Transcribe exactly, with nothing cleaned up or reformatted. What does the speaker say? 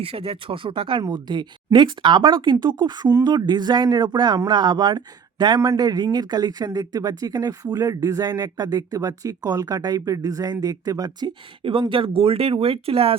হাজার ছশো টাকার মধ্যে। নেক্সট আবারও কিন্তু খুব সুন্দর ডিজাইনের ওপরে আমরা আবার ডায়মন্ডের রিংয়ের কালেকশন দেখতে পাচ্ছি। এখানে ফুলের ডিজাইন একটা দেখতে পাচ্ছি, কলকা টাইপের ডিজাইন দেখতে পাচ্ছি এবং যার গোল্ডের ওয়েট চলে।